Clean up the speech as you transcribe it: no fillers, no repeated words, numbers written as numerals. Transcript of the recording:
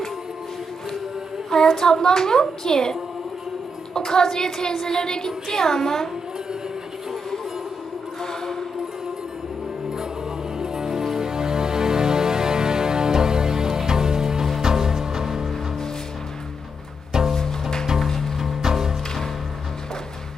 Hayat ablam yok ki. O Kadriye teyzelere gitti ya ama.